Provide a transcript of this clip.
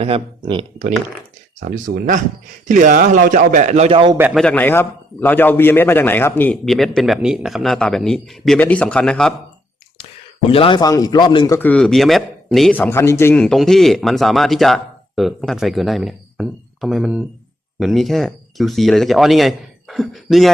นะครับ นี่ตัวนี้ 3.0 นะ ที่เหลือเราจะเอาแบตมาจากไหนครับ เราจะเอา BMS มาจากไหนครับ นี่ BMS เป็นแบบนี้นะครับ หน้าตาแบบนี้ BMS นี่สำคัญนะครับ ผมจะเล่าให้ฟังอีกรอบหนึ่งก็คือ BMS นี้สำคัญจริง ๆ ตรงที่มันสามารถที่จะป้องกันไฟเกินได้ไหมเนี่ยมันทำไมมันเหมือนมีแค่ QC อะไรสักอย่างอ๋อนี่ไง นี่ไง